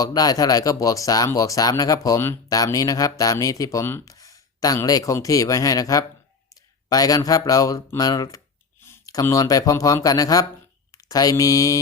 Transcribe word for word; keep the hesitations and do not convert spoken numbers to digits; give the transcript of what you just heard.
กได้เท่าไหร่ก็บวกสามบวกสามนะครับผมตามนี้นะครับ ตามนี้ที่ผม ตั้งเลขคงที่ไว้ให้นะครับ ไปกันครับเรามา คำนวณไปพร้อม ๆ กันนะครับ ใครมี